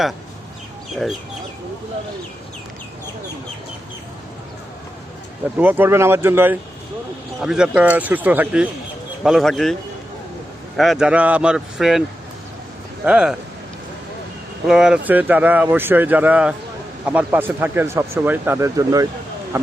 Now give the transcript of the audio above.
এই দোয়া করবেন আমার জন্যই, আমি যাতে সুস্থ থাকি, ভালো থাকি। হ্যাঁ, যারা আমার ফ্রেন্ড, হ্যাঁ, ফলোয়ার আছে, তারা অবশ্যই যারা আমার পাশে থাকেন সবসময়, তাদের জন্যই।